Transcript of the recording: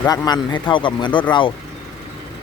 รากมันให้เท่ากับเหมือนรถเรา